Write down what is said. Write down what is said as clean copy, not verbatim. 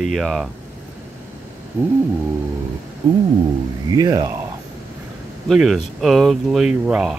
Ooh, yeah. Look at this ugly rock.